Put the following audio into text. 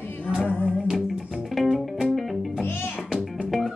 Eyes.